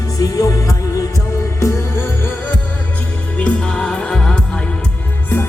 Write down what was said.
สิยกให้เจ้าเบิดชีวิตอาย